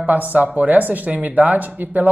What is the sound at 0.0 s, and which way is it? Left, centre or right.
Speech, right.